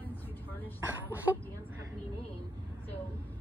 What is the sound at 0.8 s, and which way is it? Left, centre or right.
Speech, centre.